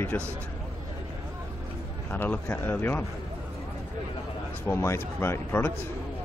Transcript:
We just had a look at earlier on. It's one way to promote your product.